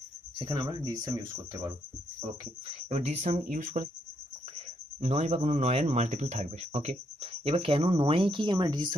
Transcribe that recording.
সেখানে আমরা ডিজিট সাম ইউজ করতে পারবো। ওকে, এবার ডিজিট সাম ইউজ করে 9 বা কোনো 9-এর মাল্টিপল থাকবে। ওকে, এবার কেন 9 কি আমরা ডিজিট সাম